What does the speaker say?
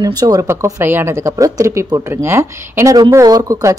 நிமிஷம் ஒரு பக்கம் ஃப்ரை ஆனதுக்கப்புறம் திருப்பி போட்டுருங்க. ஏன்னா ரொம்ப ஓவர் குக்.